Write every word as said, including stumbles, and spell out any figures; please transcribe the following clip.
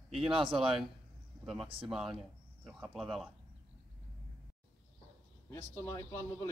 Jediná zeleň bude maximálně trocha plevele. Město má i plán mobility.